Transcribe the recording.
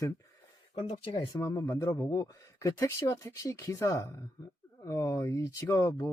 건덕지가 있으면 한번 만들어 보고, 그 택시와 택시 기사, 이 직업.